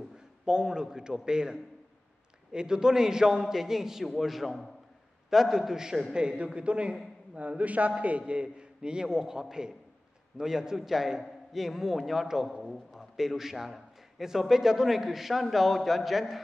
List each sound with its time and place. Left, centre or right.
0.5 s a man's voice: centre
6.1 s a man's voice: right; by 16.3 s centre